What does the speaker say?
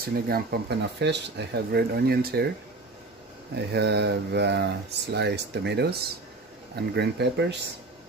Sinigang Pampano fish. I have red onions here. I have sliced tomatoes and green peppers.